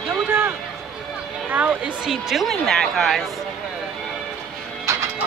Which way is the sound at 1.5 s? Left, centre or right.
Right.